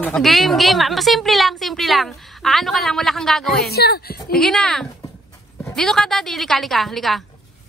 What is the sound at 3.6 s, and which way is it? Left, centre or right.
Speech, left.